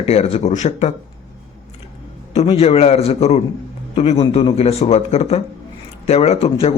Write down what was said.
अर्ज करू शकतात. तुम्ही ज्यावेळा अर्ज करून तुम्ही गुंतवणुकीला सुरुवात करता, त्यावेळा तुमच्या.